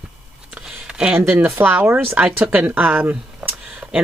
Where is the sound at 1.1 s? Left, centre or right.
Right.